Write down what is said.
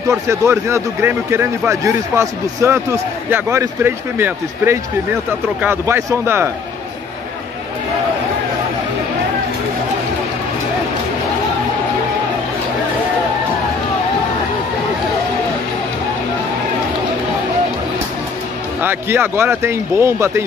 Torcedores ainda do Grêmio querendo invadir o espaço do Santos. E agora spray de pimenta. Spray de pimenta trocado. Vai, Sonda! Aqui agora tem bomba, tem